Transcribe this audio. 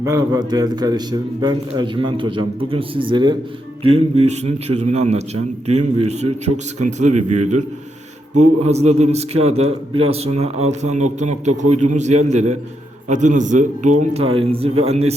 Merhaba değerli kardeşlerim, ben Ercüment Hocam. Bugün sizlere düğün büyüsünün çözümünü anlatacağım. Düğün büyüsü çok sıkıntılı bir büyüdür. Bu hazırladığımız kağıda biraz sonra altına nokta nokta koyduğumuz yerlere adınızı, doğum tarihinizi ve anne